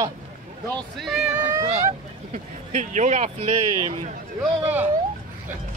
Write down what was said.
Dhalsim would be proud. Yoga Flame. Yoga!